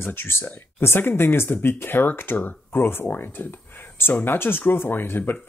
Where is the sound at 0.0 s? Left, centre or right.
Left.